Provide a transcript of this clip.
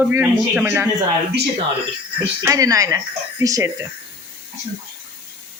Yani şey, diş muhtemelen. etine zararlı. Diş eti ağrıdır. Diş değil. Aynen. Diş eti. Açın.